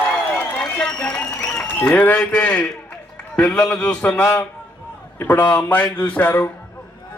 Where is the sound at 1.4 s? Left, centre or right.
Left.